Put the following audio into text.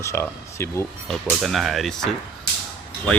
സിബു, അതുപോലെ തന്നെ ഹാരിസ്.